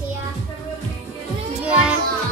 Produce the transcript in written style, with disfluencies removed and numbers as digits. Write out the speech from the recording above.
Yeah.